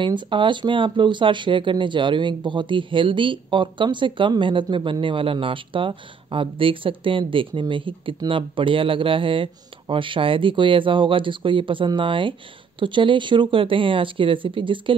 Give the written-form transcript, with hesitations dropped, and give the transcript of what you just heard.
Friends, आज मैं आप लोगों के साथ शेयर करने जा रही हूँ एक बहुत ही हेल्दी और कम से कम मेहनत में बनने वाला नाश्ता। आप देख सकते हैं देखने में ही कितना बढ़िया लग रहा है और शायद ही कोई ऐसा होगा जिसको ये पसंद ना आए। तो चलिए शुरू करते हैं आज की रेसिपी, जिसके